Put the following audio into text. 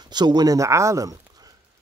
So when an alim